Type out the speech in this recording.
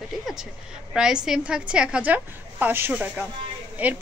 ঠিক আছে? Price same থাকছে 1500 টাকা। এর।